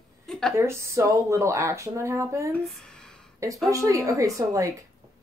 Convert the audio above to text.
Yeah. There's so little action that happens. Especially, okay, so like,